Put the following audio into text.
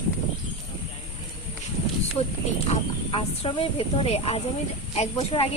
সত্যি আশ্রমের ভেতরে আজ আমি এক বছর আগে।